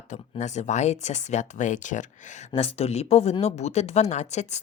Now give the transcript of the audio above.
Називається святвечір. На столі повинно бути 12.